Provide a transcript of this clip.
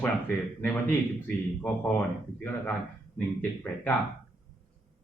ฝรั่งเศสในวันที่ 14 กค เนี่ย14 กรกฎาคม 1789